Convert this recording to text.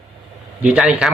ยืนยันอีกครั้ง